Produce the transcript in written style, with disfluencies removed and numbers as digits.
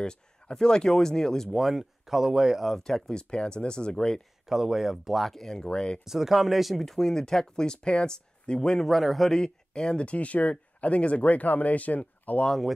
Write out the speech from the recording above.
I feel like you always need at least one colorway of tech fleece pants, and this is a great colorway of black and gray. So the combination between the tech fleece pants, the Windrunner hoodie, and the t-shirt, I think is a great combination along with